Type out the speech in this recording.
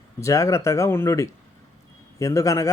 జాగ్రత్తగా ఉండుడి. ఎందుకనగా.